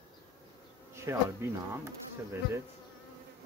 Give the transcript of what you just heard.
Ce albină am, ce vedeți.